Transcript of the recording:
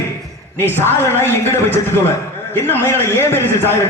நீ சாகனா எங்கிட்ட போய் செத்து தொலை. என்ன மயிலாட ஏன் பேர் சாகுற?